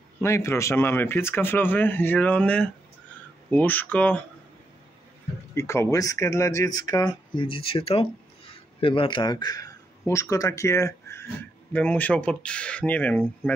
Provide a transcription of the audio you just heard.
No i proszę, mamy piec kaflowy, zielony, łóżko i kołyskę dla dziecka. Widzicie to? Chyba tak. Łóżko takie bym musiał pod, nie wiem,